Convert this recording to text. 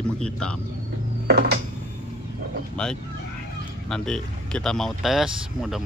Menghitam. Baik, nanti kita mau tes, mudah.